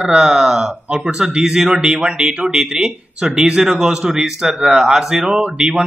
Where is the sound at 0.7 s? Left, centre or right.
Right.